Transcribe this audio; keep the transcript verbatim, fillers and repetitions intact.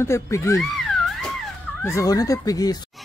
Te piggy. This is te piggy.